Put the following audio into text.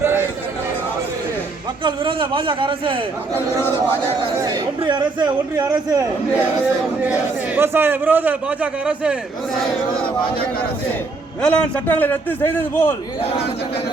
மக்கள் விரோத பாஜக அரசு, ஒன்றிய அரசு, ஒன்றிய அரசு, விவசாய விரோத பாஜக அரசு, வேளாண் சட்டங்களை ரத்து செய்தது போல்.